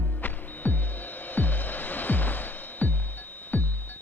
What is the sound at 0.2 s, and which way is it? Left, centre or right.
Music, left.